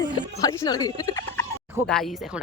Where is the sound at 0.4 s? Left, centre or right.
Centre.